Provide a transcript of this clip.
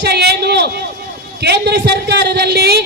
ಏನು? ಕೇಂದ್ರ ಸರ್ಕಾರದಲ್ಲಿ.